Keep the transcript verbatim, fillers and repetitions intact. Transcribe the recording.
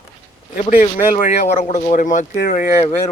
எப்படி மேல் வழியாக உரம் கொடுக்க போகிறோமா, கீழ் வழியாக வேர்.